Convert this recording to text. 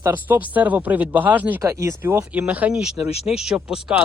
Старт-стоп, сервопривід багажника, ESP off і механічний ручник, щоб пускати.